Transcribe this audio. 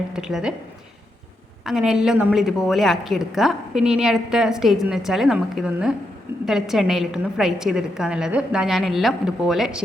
എടുത്തിട്ടുള്ളത്. അങ്ങനെ എല്ലാം നമ്മൾ ഇതുപോലെ ആക്കിയെടുക്കുക. പിന്നെ ഇനി അടുത്ത സ്റ്റേജ് എന്ന് വെച്ചാൽ നമുക്കിതൊന്ന് തിളച്ച എണ്ണയിലിട്ടൊന്ന് ഫ്രൈ ചെയ്തെടുക്കുക എന്നുള്ളത്. ഇതാ ഞാനെല്ലാം ഇതുപോലെ.